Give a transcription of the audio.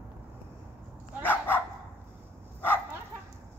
Buttercup. Buttercup.